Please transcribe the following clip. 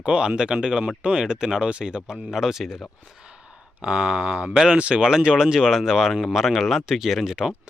அந்த கன்றுகளை மட்டும் எடுத்து நடவு செய்துட்டோம். பேலன்ஸு வளைஞ்சு வளைஞ்சு வளர்ந்த மரங்கள்லாம் தூக்கி எறிஞ்சிட்டோம்.